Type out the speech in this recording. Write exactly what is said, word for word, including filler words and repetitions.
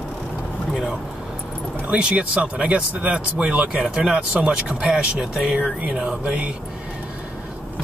You know, at least you get something. I guess that's the way to look at it. They're not so much compassionate. They're, you know, they...